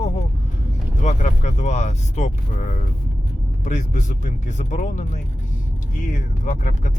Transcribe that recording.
2.2 стоп, проїзд без зупинки заборонений. І 2.3.